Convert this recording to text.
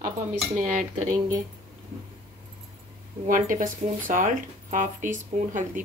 अब हम इसमें ऐड करेंगे 1 tablespoon salt, half teaspoon हल्दी।